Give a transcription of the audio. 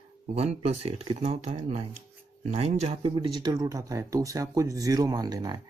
1 + 8 कितना होता है 9। 9 जहाँ पे भी डिजिटल रूट आता है तो उसे आपको 0 मान लेना है।